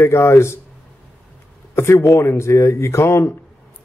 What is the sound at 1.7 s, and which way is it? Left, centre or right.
A man's voice, left.